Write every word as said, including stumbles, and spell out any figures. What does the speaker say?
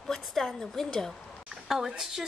What's that in the window? Oh, it's just.